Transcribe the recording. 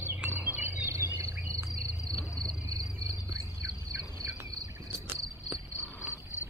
(no speech)